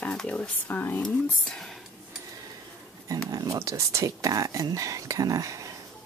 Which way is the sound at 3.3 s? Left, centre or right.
Right.